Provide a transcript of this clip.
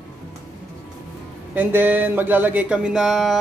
And then maglalagay kami ng